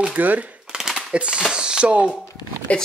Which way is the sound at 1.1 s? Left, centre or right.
Right.